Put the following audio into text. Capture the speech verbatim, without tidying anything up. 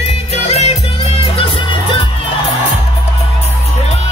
Grito, grito, grito.